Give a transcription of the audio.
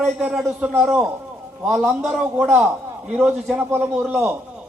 ఎవరైతే నడుస్తున్నారో వాళ్ళందరూ కూడా ఈరోజు చిన్నపొలమూరులో